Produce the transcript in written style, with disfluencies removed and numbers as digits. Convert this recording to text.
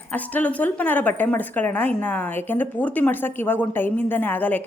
ಅಷ್ಟರಲ್ಲಿ ಒಂದು ಸ್ವಲ್ಪನಾರ ಬಟ್ಟೆ ಮಡಿಸ್ಕೊಳ್ಳೋಣ ಇನ್ನು, ಯಾಕೆಂದರೆ ಪೂರ್ತಿ ಮಡ್ಸೋಕೆ ಇವಾಗ ಒಂದು ಟೈಮಿಂದನೇ ಆಗಲ್ಲ.